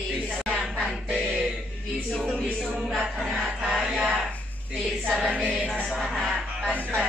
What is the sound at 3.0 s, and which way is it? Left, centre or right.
Music, centre.